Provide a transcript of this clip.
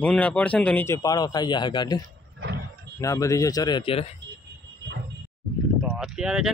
ભૂંડડા પડશે ને તો નીચે પાળો ખાઈ જાય ગાઢ ને. આ બધી જે ચરે અત્યારે. તો અત્યારે છે.